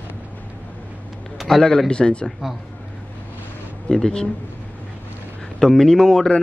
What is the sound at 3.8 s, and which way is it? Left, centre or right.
Speech, centre.